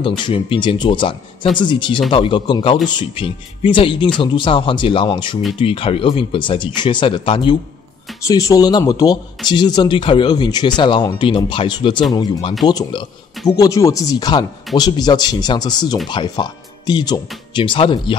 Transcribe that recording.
等球员并肩作战，将自己提升到一个更高的水平，并在一定程度上缓解篮网球迷对于 Kyrie Irving 本赛季缺赛的担忧。所以说了那么多，其实针对 Kyrie Irving 缺赛，篮网队能排出的阵容有蛮多种的。不过据我自己看，我是比较倾向这四种排法。第一种，James Harden 1。